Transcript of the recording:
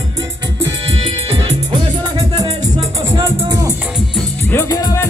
¿Dónde está la gente de San Alto? Yo quiero ver.